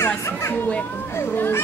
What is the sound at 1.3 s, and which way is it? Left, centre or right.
Speech, left.